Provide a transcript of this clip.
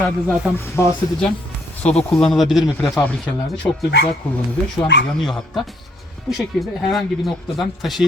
Zaten bahsedeceğim. Soba kullanılabilir mi prefabrikelerde? Çok da güzel kullanılıyor. Şu anda yanıyor hatta. Bu şekilde herhangi bir noktadan taşıyıcı.